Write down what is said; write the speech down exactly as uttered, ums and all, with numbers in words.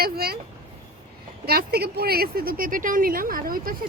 গাছ থেকে পড়ে গেছে, তো পেঁপেটাও নিলাম। আর ওই পাশে।